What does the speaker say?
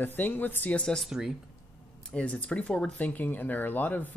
The thing with CSS3 is it's pretty forward thinking, and there are a lot of